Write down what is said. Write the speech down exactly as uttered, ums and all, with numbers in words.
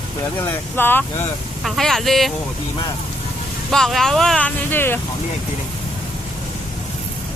เหมือนกันเลย เหรอ เออ ถังขยะดี โอ้ดีมาก บอกแล้วว่าร้านนี้ดี ขอเมียอีกทีหนึ่ง